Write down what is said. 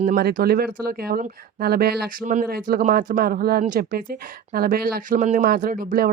మరి తొలి విడతలో కేవలం 47 లక్షల మంది రైతులకు మాత్రమే అర్హులని చెప్పేసి 47 లక్షల మందికి మాత్రమే డబ్బులు ఇవ్వడం.